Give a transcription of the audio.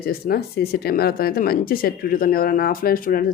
చేస్తున్నా. సీసీ కెమెరాతో అయితే మంచి సెక్యూరిటీతో ఎవరైనా ఆఫ్లైన్ స్టూడెంట్స్.